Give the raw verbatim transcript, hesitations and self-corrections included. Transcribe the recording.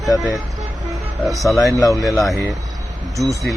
त्यात आहेत, सलाईन लावलेला आहे, ज्यूस दिले.